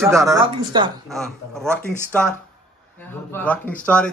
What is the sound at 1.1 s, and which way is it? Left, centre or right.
Speech, centre.